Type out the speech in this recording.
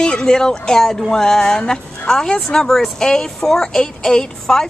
Meet little Edwin. His number is A4885.